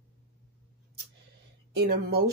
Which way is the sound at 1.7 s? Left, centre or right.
Right.